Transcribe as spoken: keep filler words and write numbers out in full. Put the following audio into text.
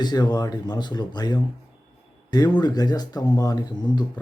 చేసేవాడి మనసులో భయం. దేవుడి గజస్తంభానికి ముందు.